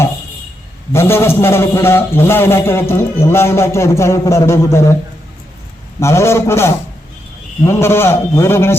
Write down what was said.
ಬಂದೋಬಸ್ತ್ ಮಾಡಲು ಕೂಡ ಎಲ್ಲ ಇಲಾಖೆ ಅಧಿಕಾರಿಗಳು ಕೂಡ ರೆಡಿಯಾಗಿದ್ದಾರೆ. ನಾವೆಲ್ಲರೂ ಕೂಡ ಮುಂಬರುವ ಗೌರಿ ಗಣೇಶ.